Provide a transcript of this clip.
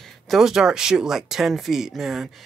Those darts shoot like 10 feet, man.